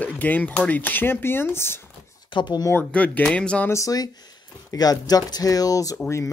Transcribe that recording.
Game Party Champions. A couple more good games, honestly. We got DuckTales.